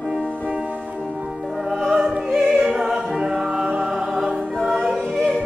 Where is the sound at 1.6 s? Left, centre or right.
Centre.